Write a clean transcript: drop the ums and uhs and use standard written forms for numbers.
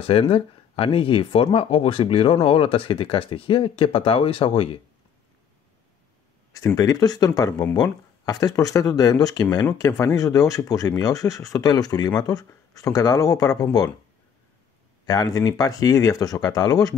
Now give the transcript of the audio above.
Enter, ανοίγει η φόρμα όπου συμπληρώνω όλα τα σχετικά στοιχεία και πατάω εισαγωγή. Στην περίπτωση των παραπομπών, αυτές προσθέτονται εντός κειμένου και εμφανίζονται ως υποσημειώσεις στο τέλος του λήμματος στον κατάλογο παραπομπών. Εάν δεν υπάρχει ήδη αυτός ο κατάλογος,